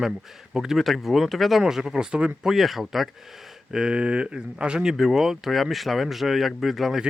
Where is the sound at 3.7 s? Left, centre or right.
Centre.